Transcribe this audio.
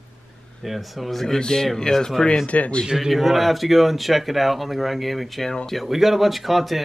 Yes, it was a good game. Yeah, it was pretty intense. You're going to have to go and check it out on the Grind Gaming channel. Yeah, we got a bunch of content.